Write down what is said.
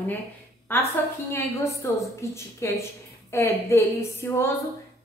Né? Paçoquinha é gostoso, Kit Kat é delicioso.